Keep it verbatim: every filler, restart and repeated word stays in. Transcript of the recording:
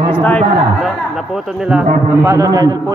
This time, na, naputol nila ang palo ni Idol.